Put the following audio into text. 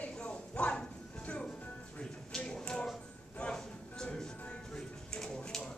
Go 1, 2, 3, 3, 4, 1, 2, 3, 4, 5.